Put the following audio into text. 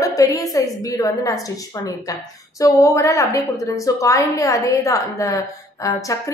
பெரிய size bead வந்து நான் ஸ்டிச் பண்ணியிருக்கேன். ஸோ ஓவரால் அப்படியே கொடுத்துருந்தேன். ஸோ காயின்லேயே அதே தான், இந்த சக்கரி.